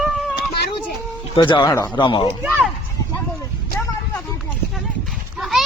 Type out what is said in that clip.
મારું છે. તો જાઓ હેડો, રમો.